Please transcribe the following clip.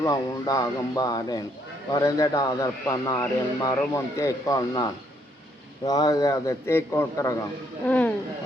உண்டாகும் பாரேன் வரைந்திடாதற்பனாரேன் மருமம் தேக்கோள் நான். ராகு அது தேக்கோள் கிரகம்.